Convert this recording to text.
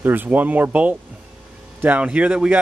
There's one more bolt down here that we got.